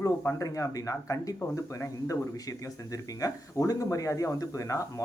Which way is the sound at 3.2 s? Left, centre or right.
Left.